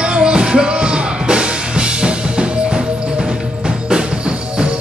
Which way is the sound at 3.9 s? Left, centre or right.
Right.